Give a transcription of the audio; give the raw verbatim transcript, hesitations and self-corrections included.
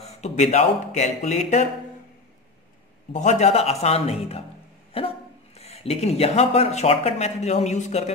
तो without calculator बहुत ज़्यादा आसान नहीं था, है ना। लेकिन यहां पर शॉर्टकट मेथड जो हम यूज करते हैं।